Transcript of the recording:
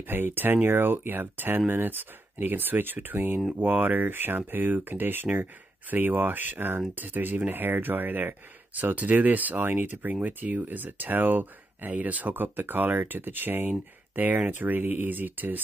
You pay €10, you have 10 minutes, and you can switch between water, shampoo, conditioner, flea wash, and there's even a hairdryer there. So to do this, all you need to bring with you is a towel. You just hook up the collar to the chain there, and it's really easy to